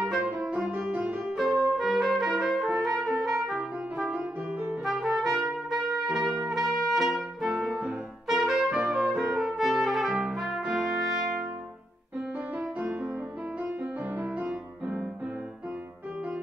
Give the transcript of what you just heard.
(no speech)